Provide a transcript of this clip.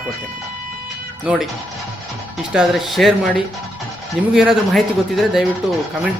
ಕೊಡ್ತೇನೆ ನೋಡಿ. ಇಷ್ಟ ಆದರೆ ಶೇರ್ ಮಾಡಿ. ನಿಮಗೂ ಏನಾದರೂ ಮಾಹಿತಿ ಗೊತ್ತಿದ್ದರೆ ದಯವಿಟ್ಟು ಕಮೆಂಟ್.